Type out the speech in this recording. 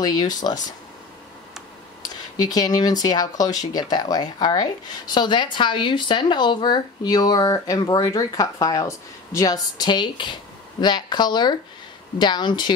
Useless. You can't even see how close you get that way. All right, so that's how you send over your embroidery cut files. Just take that color down to